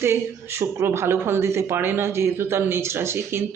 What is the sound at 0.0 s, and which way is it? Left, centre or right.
Speech, right.